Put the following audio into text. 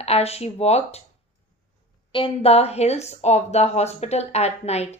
As she walked in the hills of the hospital at night.